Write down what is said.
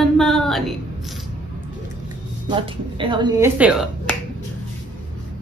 अनि नथिङ अनि यस्तै हो।